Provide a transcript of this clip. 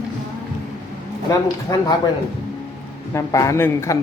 อันนั้นหั่นผักไปนั่น น้ำปลาหนึ่งขั้น